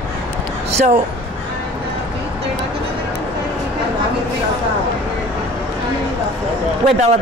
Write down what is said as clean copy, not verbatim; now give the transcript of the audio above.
So, wait, Bella.